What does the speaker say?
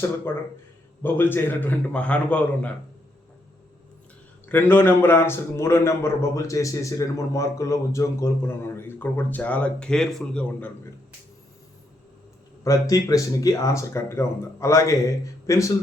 కూడా బబుల్ చేయనటువంటి మహానుభావులు ఉన్నారు. రెండో నెంబర్ ఆన్సర్కి మూడో నెంబర్ బబుల్ చేసేసి 2-3 మార్కుల్లో ఉద్యోగం కోల్పోయిన ఉన్నారు. ఇక్కడ కూడా చాలా కేర్ఫుల్గా ఉండాలి మీరు. ప్రతి ప్రశ్నకి ఆన్సర్ కరెక్ట్గా ఉందా. అలాగే పెన్సిల్.